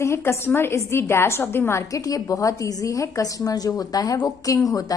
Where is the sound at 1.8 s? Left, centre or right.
Left.